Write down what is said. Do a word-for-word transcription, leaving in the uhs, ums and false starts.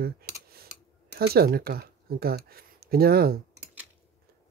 하지 않을까. 그러니까 그냥.